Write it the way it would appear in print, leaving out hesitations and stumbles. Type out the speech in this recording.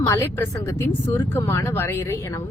மலை பிரசங்கத்தின் சுருக்கமான வரையறை எனவும்.